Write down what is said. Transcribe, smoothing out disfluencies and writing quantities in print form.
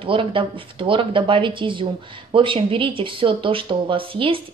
В творог добавить изюм. В общем, берите все то, что у вас есть.